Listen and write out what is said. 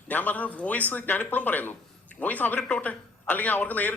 ഞാൻ പറഞ്ഞ വോയിസ് ഞാനിപ്പോഴും പറയുന്നു, വോയിസ് അവരിട്ടോട്ടെ, അല്ലെങ്കിൽ അവർക്ക് നേരിട്ട്.